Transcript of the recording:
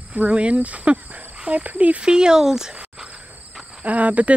Ruined my pretty field. But